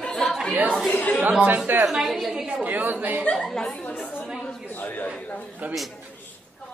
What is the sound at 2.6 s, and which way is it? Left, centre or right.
Speech, right.